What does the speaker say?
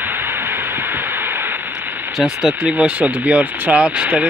Częstotliwość odbiorcza 4.